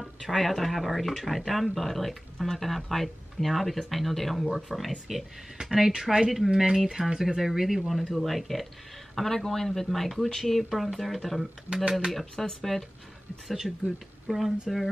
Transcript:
Try out. I have already tried them, but like I'm not gonna apply it now because I know they don't work for my skin. And I tried it many times because I really wanted to like it. I'm gonna go in with my Gucci bronzer that I'm literally obsessed with. It's such a good bronzer.